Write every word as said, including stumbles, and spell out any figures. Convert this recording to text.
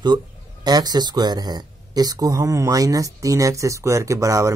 जो x square है इसको हम माइनस तीन एक्स स्क्वायर के बराबर।